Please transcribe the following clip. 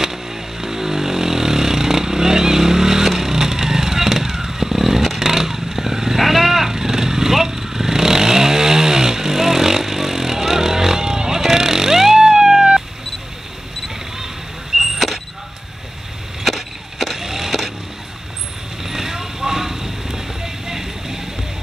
7、6。